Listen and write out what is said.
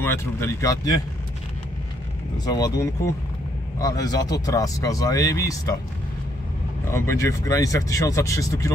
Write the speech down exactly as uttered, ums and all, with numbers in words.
Kilometrów delikatnie do załadunku, ale za to traska zajebista. On będzie w granicach tysiąca trzystu kilometrów.